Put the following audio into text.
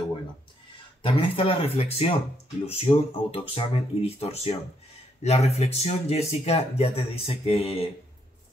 Bueno. También está la reflexión, ilusión, autoexamen y distorsión. La reflexión, Jessica, ya te dice que